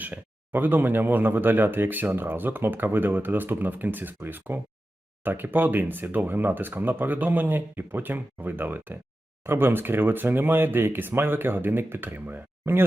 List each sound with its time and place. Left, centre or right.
0.0 s speech: right